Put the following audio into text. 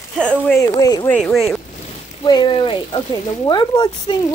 Wait. Okay, the Roblox thing.